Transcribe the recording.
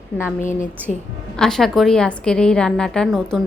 নামিয়ে নিচ্ছি। আশা করি আজকের এই রান্নাটা নতুন।